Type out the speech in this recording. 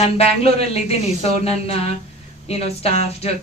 ನಾನು ಬ್ಯಾಂಗ್ಳೂರಲ್ಲಿ ಇದ್ದೀನಿ, ಸೊ ನನ್ನ ಸ್ಟಾಫ್ ಜೊತೆ.